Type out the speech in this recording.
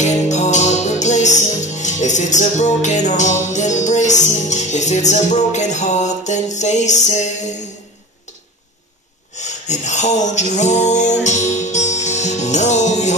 Part, replace it. If it's a broken arm, then brace it. If it's a broken heart, then face it. And hold your own. Know your